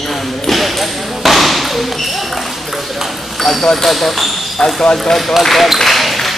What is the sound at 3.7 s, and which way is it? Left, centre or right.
Speech, centre.